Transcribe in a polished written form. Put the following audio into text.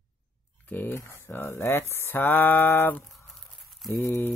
Okay, so let's have the